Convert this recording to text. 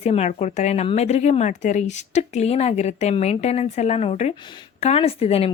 ಮಾಡ್ಕೊಡ್ತಾರೆ, ನಮ್ಮೆದುರಿಗೆ ಮಾಡ್ತಾರೆ. ಇಷ್ಟು ಕ್ಲೀನಾಗಿರುತ್ತೆ. ಮೇಂಟೆನೆನ್ಸ್ ಎಲ್ಲ ನೋಡ್ರಿ, ಕಾಣಿಸ್ತಿದೆ ನಿಮ್ಗೆ.